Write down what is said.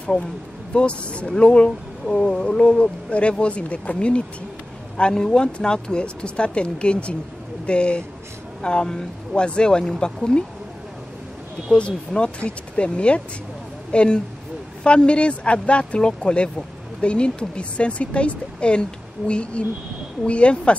From those low levels in the community, and we want now to start engaging the wazee wa nyumba kumi, because we've not reached them yet, and families at that local level, they need to be sensitized, and we emphasize.